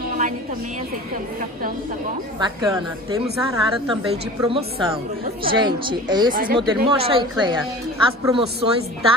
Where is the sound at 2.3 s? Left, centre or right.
Centre.